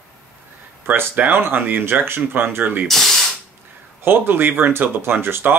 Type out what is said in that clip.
Press down on the injection plunger lever. Hold the lever until the plunger stops.